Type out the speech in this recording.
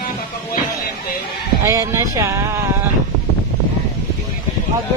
Ayan na siya.